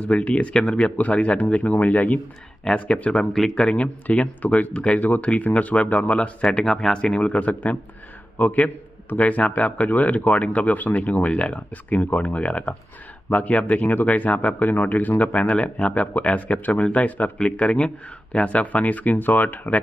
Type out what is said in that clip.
Visibility, इसके अंदर भी आपको सारी सेटिंग देखने को मिल जाएगी। एस कैप्चर पर हम क्लिक करेंगे, ठीक है। तो गाइस देखो 3 finger swipe down वाला सेटिंग आप यहाँ से इनेबल कर सकते हैं। ओके, तो गाइस यहाँ पे आपका जो है रिकॉर्डिंग का भी ऑप्शन देखने को मिल जाएगा, स्क्रीन रिकॉर्डिंग वगैरह का। बाकी आप देखेंगे तो गाइस यहाँ पे आपका जो नोटिफिकेशन का पैनल है, यहाँ पे आपको एस कैप्चर मिलता है, इस पर आप क्लिक करेंगे तो यहाँ से आप फनी स्क्रीनशॉट,